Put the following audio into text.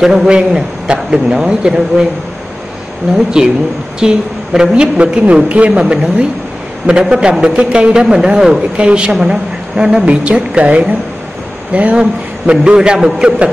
Cho nó quen nè, tập đừng nói cho nó quen. Nói chuyện chi mà đâu có giúp được cái người kia mà mình nói. Mình đâu có trồng được cái cây đó, mình nói ừ cái cây sao mà nó bị chết, kệ nó, đấy không? Mình đưa ra một chút là.